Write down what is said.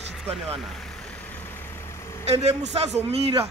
Chiitwa nevanhu ava, ende musazomira.